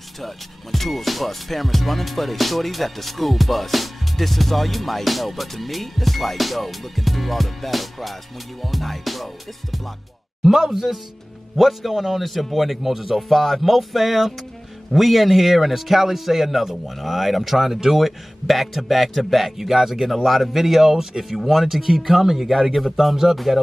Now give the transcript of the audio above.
Touch when tools bust, parents running for their shorties at the school bus. This is all you might know, but to me, it's like, yo, looking through all the battle cries when you on night row. It's the block. Moses, what's going on? It's your boy Nick Moses 05. MoFam, we in here, and as Cali say, another one. All right, I'm trying to do it back to back to back. You guys are getting a lot of videos. If you want it to keep coming, you got to give a thumbs up. You got to